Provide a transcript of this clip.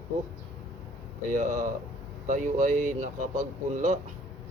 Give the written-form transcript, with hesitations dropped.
Po. Kaya tayo ay nakapagpunla.